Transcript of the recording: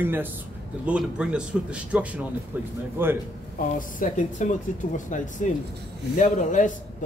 The Lord to bring the swift destruction on this place, man. Go ahead. 2 Timothy 2 verse 19. Nevertheless, the